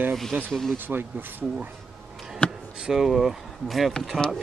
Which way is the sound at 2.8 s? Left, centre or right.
Centre.